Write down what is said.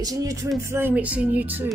It's in your twin flame, it's in you too.